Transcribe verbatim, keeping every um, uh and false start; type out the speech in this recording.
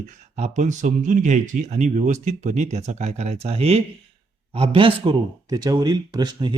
आपण समजून घ्यायची आणि व्यवस्थितपणे त्याचा काय करायचा आहे, अभ्यास करून त्याच्यावरील प्रश्न हे.